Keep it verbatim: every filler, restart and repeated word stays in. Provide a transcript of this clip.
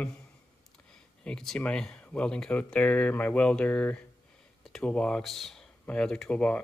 You can see my welding coat there, my welder, the toolbox, my other toolbox.